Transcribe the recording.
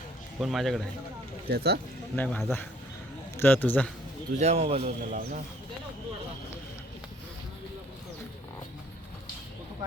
Phone माझ्याकडे आहे. त्याचा? नाही, माझा. तर तुझा. तुझ्या मोबाईलवर लाव ना.